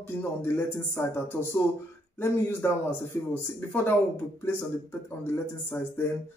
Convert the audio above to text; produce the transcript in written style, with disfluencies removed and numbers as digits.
Been on the letting site at all. So let me use that one as a favor. See, before that one will be placed on the letting site, then.